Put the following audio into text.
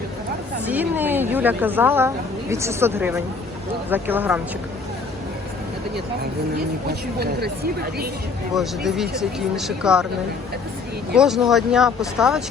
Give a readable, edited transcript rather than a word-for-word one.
Ціни, Юля казала, від 600 гривень за кілограмчик. Это нет, есть очень вон красивый, Боже, дивіться, який він шикарний. Это средний. Кожного дня поставочки.